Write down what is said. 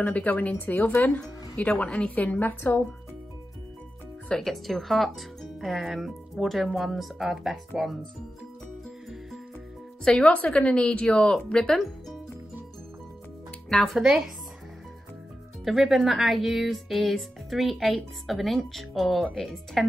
Going to be going into the oven. You don't want anything metal so it gets too hot. Wooden ones are the best ones. So you're also going to need your ribbon. Now for this, the ribbon that I use is 3/8 of an inch, or it is 10